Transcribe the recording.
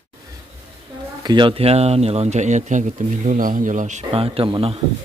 Cứ giao theo nhiều lần cho ia theo cái tụi mình luôn là giờ là spa cho mà nó.